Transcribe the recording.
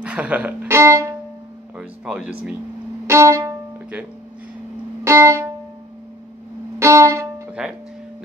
Or it's probably just me. Okay. Okay.